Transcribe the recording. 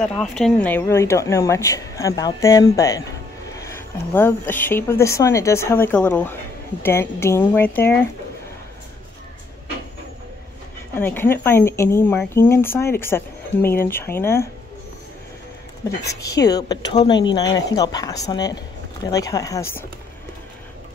That often, and I really don't know much about them, but I love the shape of this one. It does have like a little dent ding right there. And I couldn't find any marking inside except made in China. But it's cute, but $12.99, I think I'll pass on it. But I like how it has